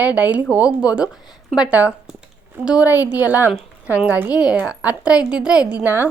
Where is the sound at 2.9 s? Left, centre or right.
Right.